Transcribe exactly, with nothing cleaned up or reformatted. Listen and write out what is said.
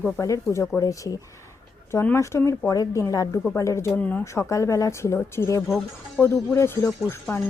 গোপালের পুজো করেছি। জন্মাষ্টমীর পরের দিন লাড্ডু গোপালের জন্য সকালবেলা ছিল চিড়ে ভোগ ও দুপুরে ছিল পুষ্পান্ন।